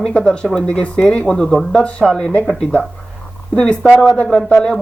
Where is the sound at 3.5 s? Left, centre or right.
Centre.